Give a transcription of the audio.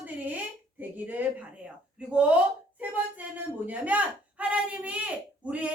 들이 되기를 바래요. 그리고 세 번째는 뭐냐면 하나님이 우리의